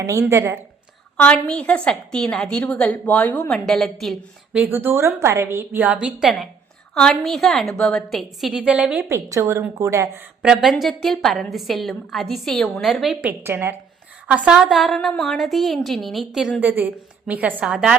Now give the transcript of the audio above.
நனைந்தனர். ஆன்மீக சக்தியின் அதிர்வுகள் வாயு மண்டலத்தில் வெகு தூரம் பரவி வியாபித்தன. ஆன்மீக அனுபவத்தை சிறிதளவே பெற்றவரும் கூட பிரபஞ்சத்தில் பறந்து செல்லும் அதிசய உணர்வை பெற்றனர். அசாதாரணமானது என்று நினைத்திருந்தது மிக சாதாரண.